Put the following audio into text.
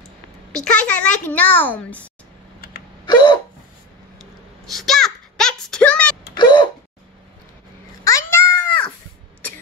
Because I like gnomes. Stop! That's too much! Enough!